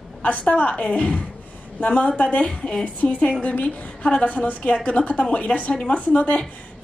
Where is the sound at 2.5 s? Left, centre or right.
Centre.